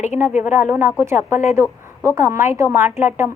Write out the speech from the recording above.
అడిగిన వివరాలు నాకు చెప్పలేదు. ఒక అమ్మాయితో మాట్లాడటం.